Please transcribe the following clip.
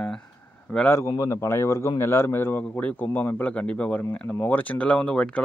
வெளார் கொம்பு இந்த பழைய வர்க்கம் எல்லாரும் எதிர்பார்க்கக்கூடிய கொம்பு அமைப்பில் கண்டிப்பாக வருங்க. இந்த முகரச்சிண்டெல்லாம் வந்து ஒயிட் கலர்.